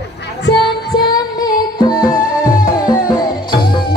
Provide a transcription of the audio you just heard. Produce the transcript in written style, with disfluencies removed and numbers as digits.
Janjane.